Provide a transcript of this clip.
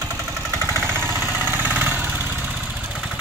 (no speech)